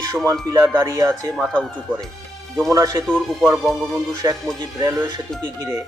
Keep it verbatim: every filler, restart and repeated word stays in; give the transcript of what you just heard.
দৃশ্যমান পিলার দাঁড়িয়ে আছে মাথা উঁচু করে। যমুনা সেতুর উপর বঙ্গবন্ধু শেখ মুজিব রেলওয়ে সেতুকে ঘিরে।